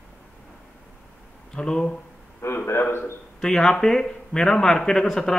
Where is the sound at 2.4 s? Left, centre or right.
Left.